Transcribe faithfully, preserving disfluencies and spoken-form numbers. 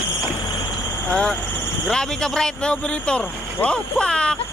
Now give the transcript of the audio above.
Ah, grabe ka bright na operator. Oh, fuck.